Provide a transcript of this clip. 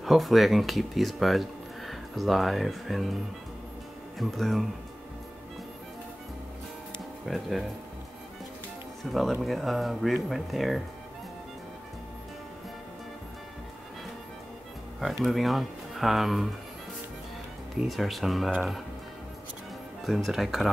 Hopefully I can keep these buds alive and in bloom. But developing a root right there. All right, moving on. These are some blooms that I cut